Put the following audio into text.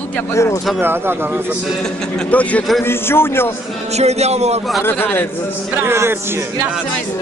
Tutti a votare. Io non lo sapevo, la data non la sapevo. 12 e 13 giugno ci vediamo al referendum. Arrivederci. Grazie maestro.